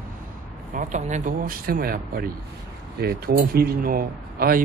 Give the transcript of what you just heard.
あとはね、どうしてもやっぱり、遠ミリのアイ